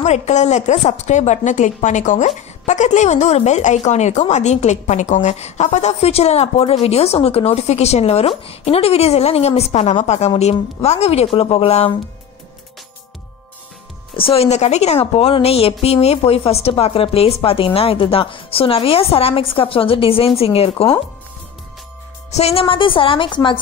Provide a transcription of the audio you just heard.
Red கலரில் இருக்கிற subscribe பட்டனை கிளிக் பண்ணிக்கோங்க. பக்கத்துலேயே வந்து ஒரு பெல் ஐக்கான் இருக்கும், அதையும் கிளிக் பண்ணிக்கோங்க. அப்போ தான் ஃப்யூச்சரில் நான் போடுற வீடியோஸ் உங்களுக்கு நோட்டிஃபிகேஷனில் வரும். என்னோட வீடியோஸ் எல்லாம் நீங்கள் மிஸ் பண்ணாமல் பார்க்க முடியும். வாங்க வீடியோக்குள்ளே போகலாம். ஸோ இந்த கடைக்கு நாங்கள் போகணுன்னே எப்பயுமே போய் ஃபஸ்ட்டு பார்க்குற பிளேஸ் பார்த்தீங்கன்னா இதுதான். ஸோ நிறையா செராமிக்ஸ் கப்ஸ் வந்து டிசைன்ஸ் இங்கே இருக்கும். ஸோ இந்த மாதிரி செராமிக்ஸ் மக்ஸ்.